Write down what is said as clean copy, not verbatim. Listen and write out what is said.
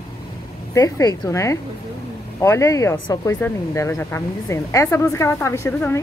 Perfeito, né? Olha aí, ó, só coisa linda, ela já tá me dizendo. Essa blusa que ela tá vestida também.